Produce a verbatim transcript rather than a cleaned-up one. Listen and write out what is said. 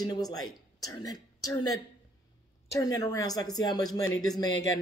And it was like, turn that, turn that, turn that around so I can see how much money this man got.